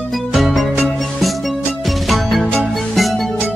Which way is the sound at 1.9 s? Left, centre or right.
Centre.